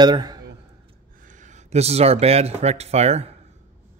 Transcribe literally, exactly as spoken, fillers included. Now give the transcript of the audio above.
This is our bad rectifier.